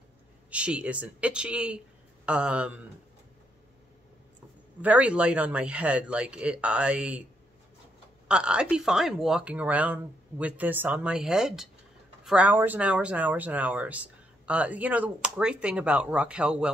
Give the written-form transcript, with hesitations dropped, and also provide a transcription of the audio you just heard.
She isn't itchy. Very light on my head. Like I'd be fine walking around with this on my head for hours and hours and hours and hours. You know, the great thing about Raquel